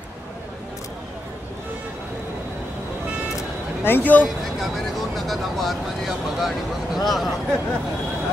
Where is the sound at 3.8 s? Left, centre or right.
Left.